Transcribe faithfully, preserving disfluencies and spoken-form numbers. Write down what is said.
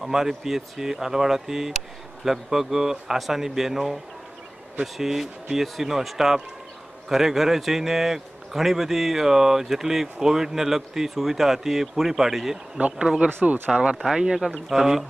અમારી પીએચસી આલવાડાથી લગભગ આશાની બહેનો, પછી પીએચસીનો સ્ટાફ ઘરે ઘરે જઈને ઘણી બધી જેટલી કોવિડને લગતી સુવિધા હતી એ પૂરી પાડી છે. ડૉક્ટર વગર શું સારવાર થાય અહીંયા આગળ?